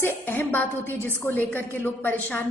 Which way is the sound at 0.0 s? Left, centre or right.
Left.